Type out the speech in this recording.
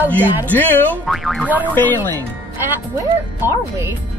You do? What are Failing. We at, where are we?